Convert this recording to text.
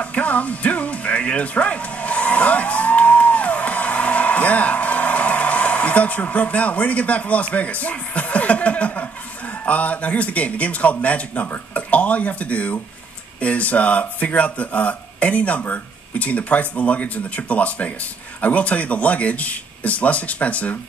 Com, do Vegas right. Nice. Yeah. You thought you were broke now. Way to get back from Las Vegas. Yes. Now here's the game. The game is called Magic Number. All you have to do is figure out the any number between the price of the luggage and the trip to Las Vegas. I will tell you the luggage is less expensive.